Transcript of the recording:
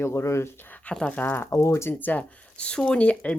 요거를 하다가 오 진짜 수온이.